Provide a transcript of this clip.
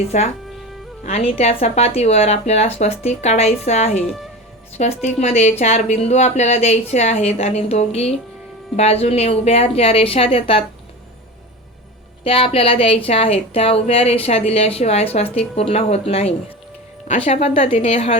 आणि त्या चपातीवर आपल्याला स्वस्तिक काढायचं आहे. स्वस्तिकमध्ये 4 बिंदू आपल्याला द्यायचे आहेत आणि दोघी बाजूने उभ्या ज्या रेषा देतात त्या आपल्याला द्यायच्या आहेत. त्या उभ्या रेषा दिल्याशिवाय स्वस्तिक पूर्ण होत नाही. अशा पद्धतीने.